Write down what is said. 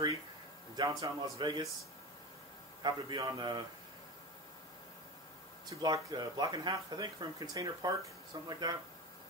Street in downtown Las Vegas. Happen to be on block and a half, I think, from Container Park, something like that.